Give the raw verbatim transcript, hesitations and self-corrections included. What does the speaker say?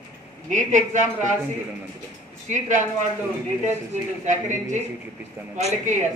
NEET exam రాసి seat రాని వాళ్ళు డీటెయిల్స్ వీళ్ళు సేకరించి వాళ్ళకి.